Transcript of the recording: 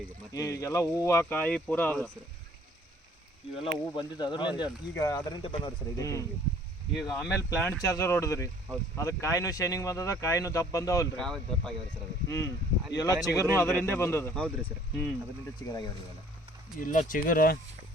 ಈಗೆಲ್ಲ ಹೂವ ಕಾಯಿ ಪೂರ ಅದ. ಇವೆಲ್ಲ ಹೂ ಬಂದಿದ್ದು ಅದ್ರಲ್ಲಿಂದ. ಈಗ ಅದರಿಂದ ಬಂದವ್ರಿ ಸರ್ ಇದೇ. ಈಗ ಆಮೇಲೆ ಪ್ಲಾಂಟ್ ಚಾರ್ಜರ್ ಹೊಡೆದ್ರಿ. ಹೌದು. ಅದಕ್ಕೆ ಕಾಯಿನೂ ಶೈನಿಂಗ್ ಬಂದದ, ಕಾಯಿನೂ ದಪ್ಪ ಬಂದಾವಲ್ರಿ. ಯಾವ ದಪ್ಪ ಆಗ್ಯಾವ್ರಿ ಸರ್ ಅದು. ಇವೆಲ್ಲ ಚಿಗುರ್ನು ಅದರಿಂದ ಬಂದದ. ಹೌದ್ರಿ ಸರ್. ಅದರಿಂದ ಚಿಗರಾಗ್ಯಾವ್ರಿ ಇವೆಲ್ಲ. ಇಲ್ಲ ಚಿಗುರ.